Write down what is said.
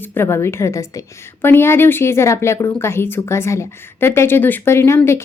प्रभावी ठरत असते. पण या दिवशी जर आपल्याकडून काही चुका झाल्या तर त्याचे दुष्परिणाम देखील.